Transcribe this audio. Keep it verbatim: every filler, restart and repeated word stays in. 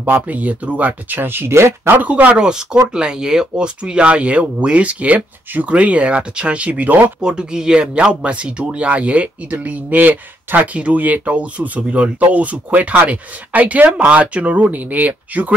Republic ရဲ့သူတို့ကတခြမ်းရှိတယ်။နောက်တစ်ခုကတော့ Scotland ရဲ့ Austria ရဲ့ Wales ရဲ့ Ukraine ရဲ့ကတခြမ်းရှိပြီးတော့ Portugal ရဲ့မြောက် Macedonia ရဲ့ Italy နဲ့ Turkey တို့ရဲ့တအုပ်စုဆိုပြီးတော့တအုပ်စုခွဲထားတယ်။အဲ့ထဲမှာကျွန်တော်တို့အနေနဲ့